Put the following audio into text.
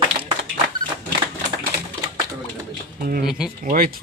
ಹೋಯ್ತು.